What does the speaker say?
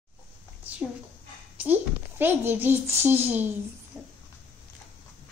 Choupi fait des bêtises.